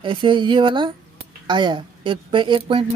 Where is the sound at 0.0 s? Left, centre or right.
Centre.